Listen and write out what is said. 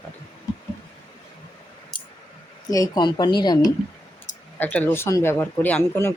এই কোম্পানির আমি একটা লোশন ব্যবহার করি। আমি কোনো।